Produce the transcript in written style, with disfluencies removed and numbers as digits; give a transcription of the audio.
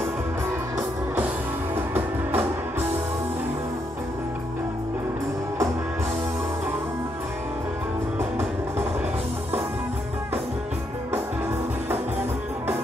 (no speech)